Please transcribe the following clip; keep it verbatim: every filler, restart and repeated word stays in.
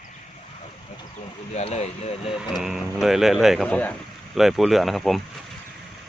มันจะปรุงเรือเลยเลยเลย อืมเลยเลยเลยครับผม เลยภูเรือนะครับผม